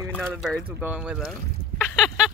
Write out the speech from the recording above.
Even though the birds were going with them.